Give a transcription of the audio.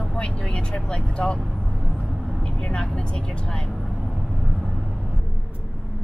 No point doing a trip like the Dalton if you're not going to take your time.